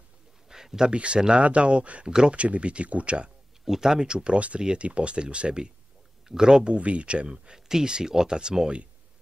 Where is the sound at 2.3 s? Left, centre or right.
Right.